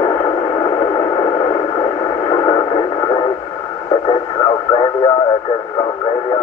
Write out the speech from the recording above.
Attention Australia, attention Australia.